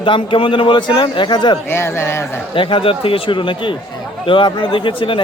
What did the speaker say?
দাম কেমন যেন বলেছিলেন? 1000? 1000 থেকে শুরু নাকি? তো আপনারা দেখেছিলেন।